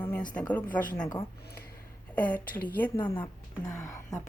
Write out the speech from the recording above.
Mięsnego lub warzywnego, czyli jedna na